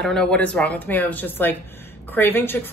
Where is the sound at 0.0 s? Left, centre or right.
Centre.